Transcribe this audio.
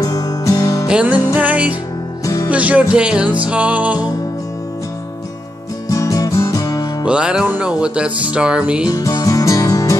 And the night was your dance hall. Well, I don't know what that star means.